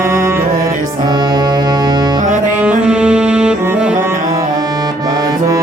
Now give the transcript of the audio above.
ग रे सा. अरे मन मोहना.